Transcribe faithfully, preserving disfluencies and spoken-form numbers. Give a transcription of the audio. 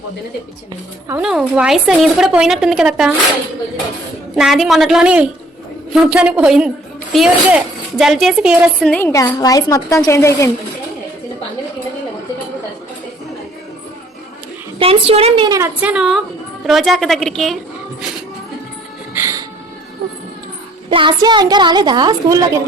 అవును, వాయిస్ నీది కూడా పోయినట్టుంది కదక్క. నాది మొన్నట్లోనే మొత్తానికి పోయింది. ఫీవర్ జలుబు చేసి ఫీవర్ వస్తుంది, ఇంకా వాయిస్ మొత్తం చేంజ్ అయిపోయింది. ఫ్రెండ్స్ చూడండి, నేను వచ్చాను రోజా అక్క దగ్గరికి. లాస్ట్ ఇయర్ ఇంకా రాలేదా స్కూల్లోకి?